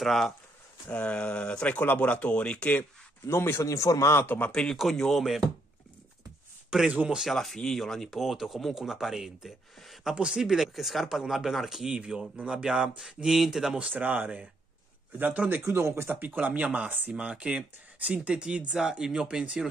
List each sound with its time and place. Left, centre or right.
0.0 s speech: centre
0.8 s speech: left
3.3 s a man's voice: left
4.5 s speech: centre
6.7 s speech: centre
7.2 s speech: centre
10.1 s speech: centre
12.0 s speech: centre
13.9 s speech: right
15.7 s speech: right; by 19.4 s centre